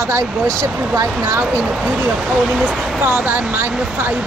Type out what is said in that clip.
I worship you right now in the beauty of holiness. Father, I magnify you.